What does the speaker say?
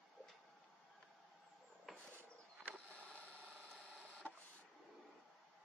(no speech)